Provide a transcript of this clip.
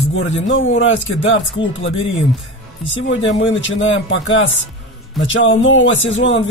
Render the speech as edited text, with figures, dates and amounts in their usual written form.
В городе Новоуральске дартс-клуб «Лабиринт». И сегодня мы начинаем показ начала нового сезона.